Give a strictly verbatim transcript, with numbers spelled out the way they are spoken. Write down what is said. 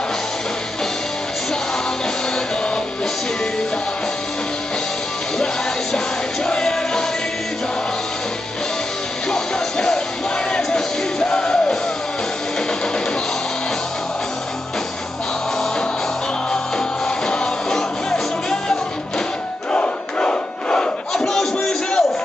Samen op de Sita. Wij zijn Johnny en Anita. Kokosnoot, mayonaise en frieten. Barpersoneel. Applaus voor jezelf.